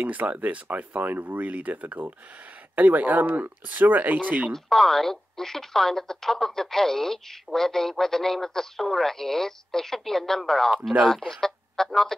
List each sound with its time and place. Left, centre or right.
0.0 s speech: right
0.7 s speech: right
4.5 s speech: centre